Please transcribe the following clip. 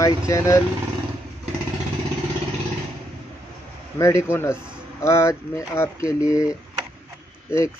My channel Mediconus. आज मैं आपके लिए एक